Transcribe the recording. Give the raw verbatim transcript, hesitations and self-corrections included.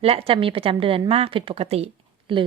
และจะมีประจำเดือนมากผิดปกติ หรือ